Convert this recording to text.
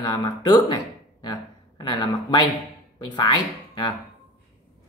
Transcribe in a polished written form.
Là mặt trước này, cái này là mặt bên bên phải.